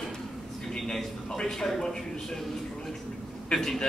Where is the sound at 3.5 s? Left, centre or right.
Centre.